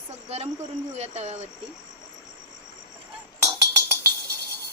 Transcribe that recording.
असं गरम करून घेऊया तव्यावरती.